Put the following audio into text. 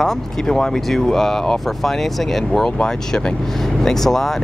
Keep in mind we do offer financing and worldwide shipping. Thanks a lot.